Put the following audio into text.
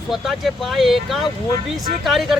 स्वतःचे पाय एका ओबीसी कार्यकर्त्या.